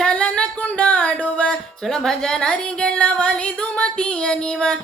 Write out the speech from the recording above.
ವಿಠಲನ ಕೊಂಡಾಡುವ ಸುಲಭ ಜನರಿಗೆಲ್ಲ ಒಲಿದು ಮತಿಯ ನಿವ.